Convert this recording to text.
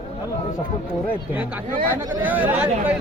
Support पोरं आहेत ते.